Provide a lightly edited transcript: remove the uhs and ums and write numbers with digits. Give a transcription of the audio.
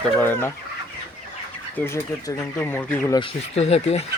পারে না। তো সেক্ষেত্রে কিন্তু মুরগিগুলো সুস্থ থাকে।